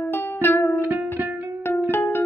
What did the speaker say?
(no speech)